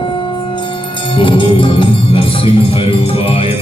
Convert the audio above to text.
ഓം നരസിംഹരൂപായ.